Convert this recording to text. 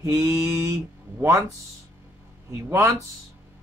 He wants. He wants.